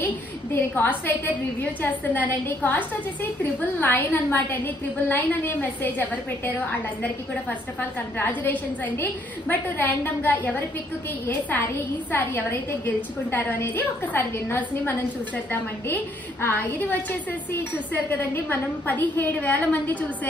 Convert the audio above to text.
దీని కాస్ట్ అయితే రివ్యూ చేస్తున్నానండి. కాస్ట్ వచ్చేసి 999 అనమాట అండి. 999 అనే మెసేజ్ ఎవరు పెట్టారో వాళ్ళందరికీ కూడా first of all congratulations అండి. బట్ ర్యాండమ్ గా ఎవరి పిక్ కి ఏ శారీ, ఈ శారీ ఎవరైతే గెలుచుకుంటారో అనేది ఒక్కసారి విన్నర్స్ ని మనం చూసేద్దామండి. ఇది వచ్చేసేసి చూసారు కదండి, మనం 17,000 మంది చూసారు.